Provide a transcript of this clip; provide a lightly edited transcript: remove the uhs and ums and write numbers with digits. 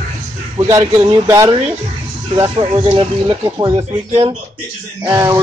We got to get a new battery, so that's what we're going to be looking for this weekend. And we're